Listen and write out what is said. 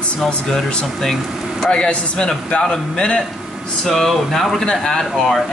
It smells good or something. All right guys, it's been about a minute. So now we're gonna add our